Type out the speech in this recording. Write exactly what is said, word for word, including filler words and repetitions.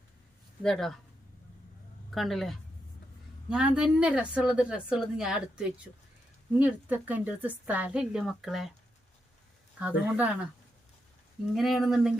ഇതാട്ടോ, കണ്ടില്ലേ? ഞാൻ തന്നെ രസമുള്ളത് രസമുള്ളത് ഞാൻ എടുത്തു വെച്ചു. ഇനി എടുത്തൊക്കെ എന്റെ അടുത്ത് സ്ഥലമില്ല മക്കളെ, അതുകൊണ്ടാണ് ഇങ്ങനെയാണെന്നുണ്ടെങ്കിൽ.